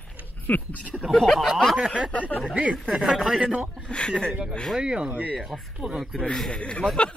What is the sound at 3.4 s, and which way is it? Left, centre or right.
Speech, right.